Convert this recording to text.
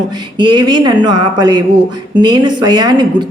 ఏవీ నన్ను ఆపలేవు. నేను స్వయాన్ని.